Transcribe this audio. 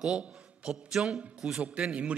법정 구속된 인물입니다.